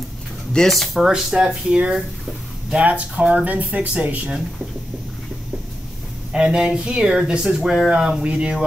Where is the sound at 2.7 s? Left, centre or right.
Right.